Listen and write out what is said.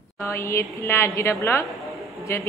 ତ ଇଏ ଥିଲା ଆଜିର ବ୍ଲଗ୍। ଯଦି।